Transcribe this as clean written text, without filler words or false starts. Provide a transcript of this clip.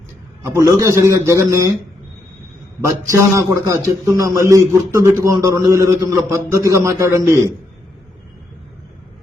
అప్పుడు లోకేష్ అడిగాడు జగన్ని, బచ్చా నా కొడక చెప్తున్నా మళ్ళీ గుర్తు పెట్టుకుంటాం, 2029లో పద్ధతిగా మాట్లాడండి.